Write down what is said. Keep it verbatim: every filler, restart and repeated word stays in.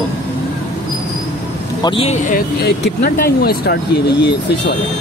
और ये ए, ए, कितना टाइम हुआ स्टार्ट किए हुए ये फिश वाला?